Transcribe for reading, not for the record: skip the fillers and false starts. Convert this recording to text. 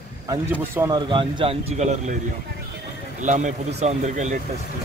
5 புஷ்வானம் இருக்கும். 5 கலரில் எரியும். எல்லாமே புதுசாக வந்திருக்கு, லேட்டஸ்ட்டு.